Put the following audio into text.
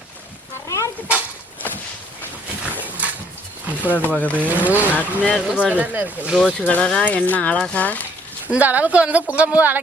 சூப்பராக இருக்கு பார்க்கறதுக்கு. அருமையாக இருக்கு பாரு. ரோஸ் கலராக என்ன அழகா. இந்த அளவுக்கு வந்து புங்கம்பூ.